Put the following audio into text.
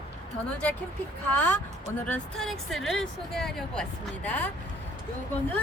더놀자 캠핑카 오늘은 스타렉스를 소개하려고 왔습니다. 요거는